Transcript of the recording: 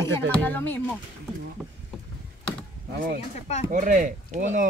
Hermana, lo mismo. Vamos. Corre. 1.